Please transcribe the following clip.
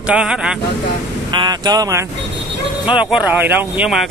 Cơ hết hả? À cơ mà. Nó đâu có rời đâu, nhưng mà.